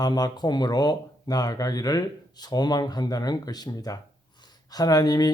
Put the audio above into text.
하마콤으로 나아가기를 소망한다는 것입니다. 하나님이